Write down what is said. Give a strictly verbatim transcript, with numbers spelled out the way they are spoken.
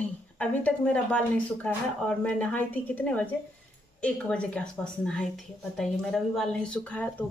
अभी तक मेरा बाल नहीं सूखा है और मैं नहाई थी कितने बजे, एक बजे के आसपास नहाई थी। बताइए मेरा भी बाल नहीं सूखा है तो।